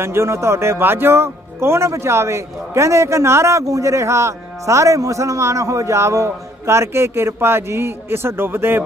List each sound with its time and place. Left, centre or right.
0.0 s speech: right